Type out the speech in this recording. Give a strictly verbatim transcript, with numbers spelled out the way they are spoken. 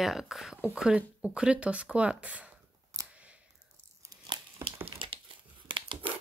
Jak ukry, ukryto skład.